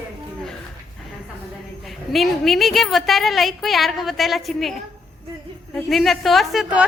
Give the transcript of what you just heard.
ನಿನಗೆ ಬರ್ತಾ ಇರೋ ಲೈಕು ಯಾರಿಗೂ ಬರ್ತಾ ಇಲ್ಲ ಚಿನ್ನಿ. ನಿನ್ನ ತೋರ್ಸು.